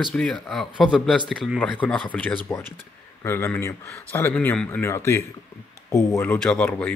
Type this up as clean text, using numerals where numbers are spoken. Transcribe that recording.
بالنسبة لي أفضل بلاستيك لأنه راح يكون اخف الجهاز بواجد من الالمنيوم. صح الالمنيوم انه يعطيه قوة لو جاء ضربه.